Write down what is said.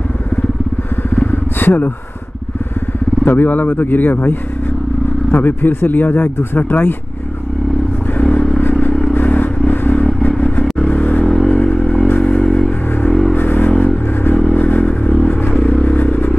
चलो तभी वाला मैं तो गिर गया भाई, अभी फिर से लिया जाए एक दूसरा ट्राई।